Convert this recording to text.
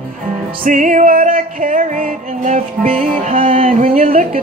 See what I carried and left behind. When you look at